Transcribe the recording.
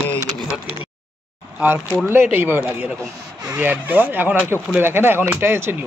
এই যে ভিতর থেকে, আর পড়লে এটা এইভাবে লাগে এরকম, এই যে অ্যাড দেওয়া। এখন আর কেউ খুলে দেখে না, এখন এটাই হচ্ছে নিয়ম।